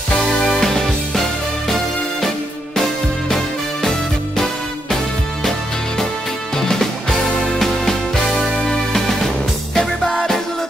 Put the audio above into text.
Everybody's looking.